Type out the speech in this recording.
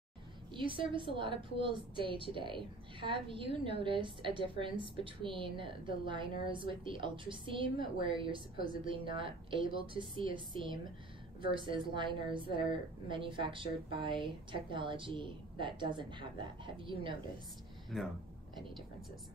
You service a lot of pools day to day. Have you noticed a difference between the liners with the UltraSeam, where you're supposedly not able to see a seam, versus liners that are manufactured by technology that doesn't have that? Have you noticed No. any differences?